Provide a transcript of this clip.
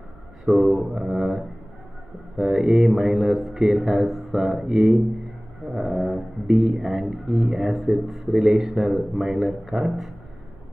So A minor scale has A, D and E as its relational minor chords.